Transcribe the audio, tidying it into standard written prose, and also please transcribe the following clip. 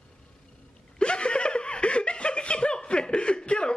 Get up there! Get up!